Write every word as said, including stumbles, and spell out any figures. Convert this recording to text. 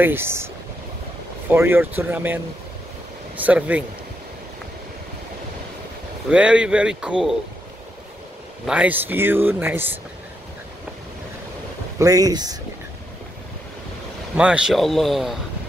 Place for your tournament surfing. Very, very cool. Nice view, nice place. Masya Allah.